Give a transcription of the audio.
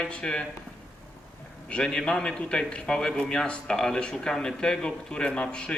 Że nie mamy tutaj trwałego miasta, ale szukamy tego, które ma przyjść.